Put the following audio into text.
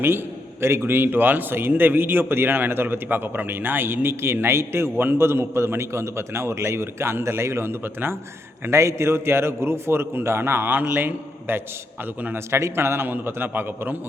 Very good evening to all. So இந்த video பதிவில் நம்ம என்னத்தை பற்றி பார்க்க போகிறோம் அப்படின்னா, இன்றைக்கி நைட்டு 9:30 மணிக்கு வந்து பார்த்தீங்கன்னா ஒரு லைவ் இருக்குது. அந்த லைவில் வந்து பார்த்தீங்கன்னா 2026 குரூப் 4க்கு உண்டான ஆன்லைன் பேட்ச், அதுக்குண்டான ஸ்டடி பண்ண தான் நம்ம வந்து பார்த்தீங்கன்னா பார்க்க போகிறோம்.